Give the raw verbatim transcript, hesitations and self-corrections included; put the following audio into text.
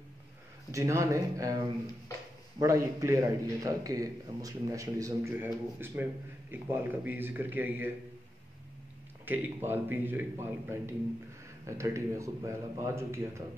जिन्ना ने बड़ा ये क्लियर आइडिया था कि मुस्लिम नेशनलिज्म जो है वो, इसमें इकबाल का भी जिक्र किया गया है कि इकबाल भी जो इकबाल नाइनटीन थर्टी में खुतबा इलाहाबाद जो किया था।